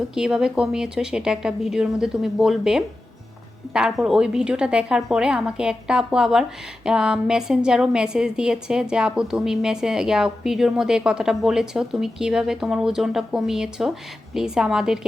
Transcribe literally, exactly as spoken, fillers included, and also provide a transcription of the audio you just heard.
কীভাবে কমিয়েছো সেটা একটা ভিডিওর মধ্যে তুমি বলবে। তারপর ওই ভিডিওটা দেখার পরে আমাকে একটা আপু আবার মেসেঞ্জারও মেসেজ দিয়েছে যে আপু তুমি মেসেজ ভিডিওর মধ্যে এই কথাটা বলেছো, তুমি কীভাবে তোমার ওজনটা কমিয়েছো, প্লিজ আমাদেরকে।